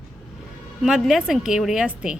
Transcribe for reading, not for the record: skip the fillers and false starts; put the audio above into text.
मधल्या संख्येएवढी असते.